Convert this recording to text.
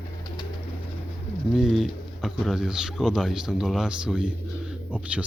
Mi akurat jest szkoda iść tam do lasu i obciąć.